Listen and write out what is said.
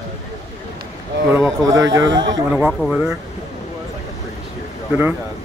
You want to walk over there, Jonathan? You want to walk over there? You know?